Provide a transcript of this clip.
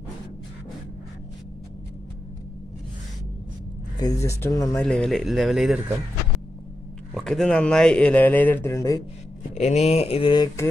ഇത് ജസ്റ്റ് ഒന്ന് നന്നായി ലെവൽ ചെയ്തെടുക്കാം. ഓക്കെ, ഇത് നന്നായി ലെവൽ ചെയ്തെടുത്തിട്ടുണ്ട്. ഇനി ഇതിലേക്ക്